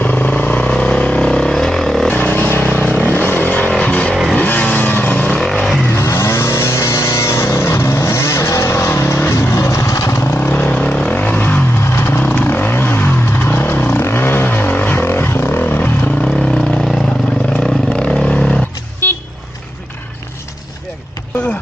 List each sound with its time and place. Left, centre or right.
0.0 s vehicle: left; by 2.0 s centre
2.0 s vehicle: left
5.4 s vehicle: centre
6.0 s vehicle: left
9.3 s vehicle: left
10.3 s vehicle: left
10.8 s vehicle: centre
11.9 s vehicle: left
12.2 s vehicle: left
16.2 s vehicle: centre
17.9 s vehicle: centre
19.0 s vehicle: left